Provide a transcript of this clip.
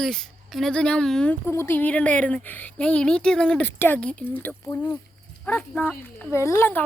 അതിനകത്ത് ഞാൻ മൂക്കും കുത്തി വീരണ്ടായിരുന്നു. ഞാൻ എണീറ്റ് അങ്ങ് ഡ്രിഫ്റ്റാക്കി. എന്റെ പൊന്ന്, അവിടെ വെള്ളം.